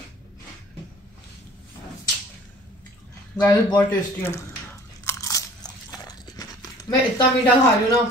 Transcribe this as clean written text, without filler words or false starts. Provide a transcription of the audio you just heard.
Guys बहुत tasty है। मैं इतना मीठा खा रही हूँ ना।